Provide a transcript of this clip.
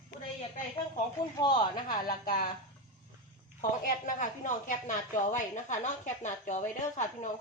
ผู้ใดอยากได้ทั้งของคุณพ่อนะคะแล้วก็ ของแอดนะคะ พี่น้องแคปหน้าจอไว้นะคะเนาะแคปหน้าจอไว้เด้อค่ะ พี่น้อง